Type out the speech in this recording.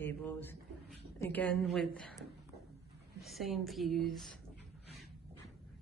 Tables, again with the same views.